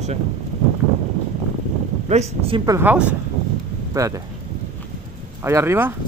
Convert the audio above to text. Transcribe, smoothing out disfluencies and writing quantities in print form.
Sé. ¿Veis? Simple House. Espérate. Ahí arriba.